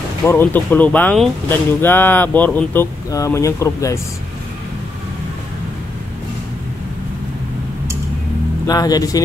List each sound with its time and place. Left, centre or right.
0.2 s speech: centre
8.6 s speech: centre